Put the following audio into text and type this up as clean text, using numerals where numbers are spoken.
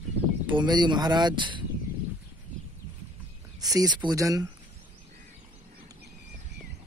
भोमियाजी महाराज शीश पूजन।